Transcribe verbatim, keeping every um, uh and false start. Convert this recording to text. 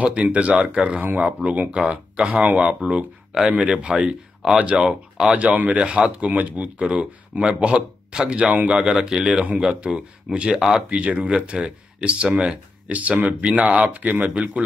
बहुत इंतज़ार कर रहा हूँ आप लोगों का। कहाँ हो आप लोग? अरे मेरे भाई, आ जाओ, आ जाओ, मेरे हाथ को मजबूत करो। मैं बहुत थक जाऊंगा अगर अकेले रहूंगा तो। मुझे आपकी ज़रूरत है इस समय। इस समय बिना आपके मैं बिल्कुल।